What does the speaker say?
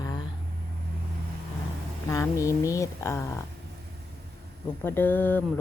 นะมีมีด หลวงพ่อเดิม